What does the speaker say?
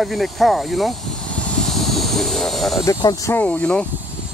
Driving a car, you know, the control, you know.